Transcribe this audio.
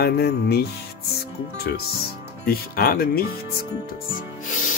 Ahne nichts Gutes. Ich ahne nichts Gutes.